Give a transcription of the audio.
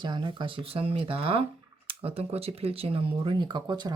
않을까 싶습니다. 어떤 꽃이 필지는 모르니까 꽃을.